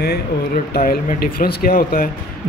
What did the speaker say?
और टाइल में डिफरेंस क्या होता है।